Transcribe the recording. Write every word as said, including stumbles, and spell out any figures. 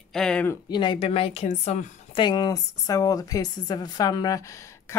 Um, you know, be making some things so all the pieces of ephemera can